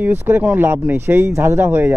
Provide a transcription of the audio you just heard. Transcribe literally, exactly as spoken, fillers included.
Use করে কোনো লাভ নেই, সেই ঝাঁঝরা হয়ে যাবে।